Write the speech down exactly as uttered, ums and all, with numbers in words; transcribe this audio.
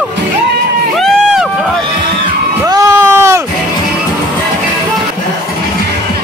Goal!